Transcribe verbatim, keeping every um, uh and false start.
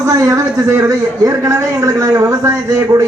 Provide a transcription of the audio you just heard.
விவசாயம் எதை வச்சு செய்யறது? ஏற்கனவே எங்களுக்கு நாங்க விவசாயம் செய்யக்கூடிய.